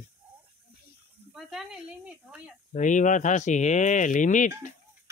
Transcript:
બધાની લિમિટ હોય. એ વાત હાચી હે, લિમિટ.